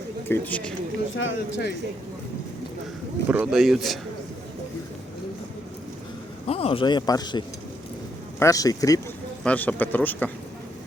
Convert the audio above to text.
Квіточки продаються. А, вже є перший кріп, перша петрушка.